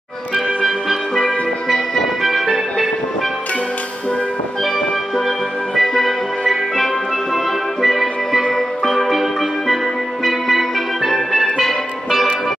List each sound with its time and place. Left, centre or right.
1.1 s music: centre
5.8 s music: centre